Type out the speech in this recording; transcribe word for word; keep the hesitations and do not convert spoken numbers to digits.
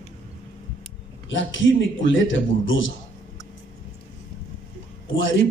Lakini kuleta bulldozer kuharibu.